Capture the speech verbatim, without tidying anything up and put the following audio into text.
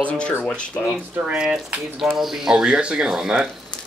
Wasn't sure which though. Needs Durant, needs Bunnelby. Oh, were you actually gonna run that?